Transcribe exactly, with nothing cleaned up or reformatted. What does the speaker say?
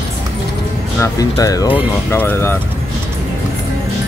Una finta de dos nos acaba de dar.